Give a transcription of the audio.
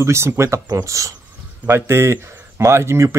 Dos 50 pontos. Vai ter mais de 1.000